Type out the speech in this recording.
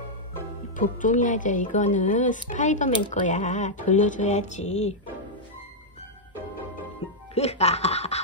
복종이하자. 이거는 스파이더맨 거야. 돌려줘야지.